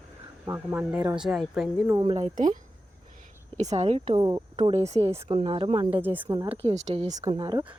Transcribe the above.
మాకు మండే రోజే అయిపోయింది నోములు అయితే. ఈసారి 2 డేస్ చేసుకున్నారు. మండే చేసుకున్నారు, ట్యూస్డే చేసుకున్నారు.